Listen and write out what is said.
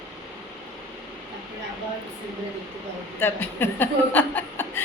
তারপরে আবার ডিসেম্বরে দেখতে পাবো।